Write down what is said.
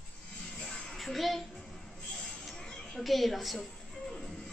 Purée. Ok, il est là, c'est bon.